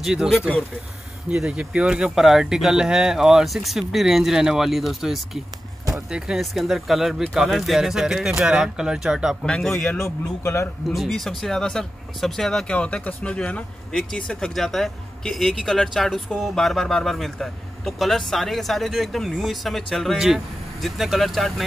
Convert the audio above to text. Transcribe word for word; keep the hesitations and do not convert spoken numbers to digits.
जी दोस्तों, प्योर पे ये देखिए प्योर के ऊपर आर्टिकल है और six fifty range रहने वाली है दोस्तों इसकी। और देख रहे हैं इसके अंदर कलर भी काफी प्यारे प्यारे, कितने प्यारे हैं। कलर चार्ट आपको mango yellow, blue colour, blue भी सबसे ज्यादा सर, सबसे ज्यादा क्या होता है कस्टमर जो है ना एक चीज से थक जाता है कि एक ही कलर चार्ट उसको बार बार बार बार मिलता है। तो कलर सारे के सारे जो एकदम न्यू इस समय चल रहे हैं, जितने कलर चार्ट नए।